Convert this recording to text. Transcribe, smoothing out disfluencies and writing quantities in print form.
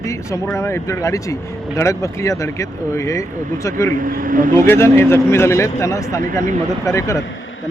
ती समोरून येणाऱ्या FZ गाडीची धडक बसली. या धडकेत हे दुचाकीवरील दोघेजण हे जखमी झालेले आहेत. त्यांना स्थानिकांनी मदत कार्य करत.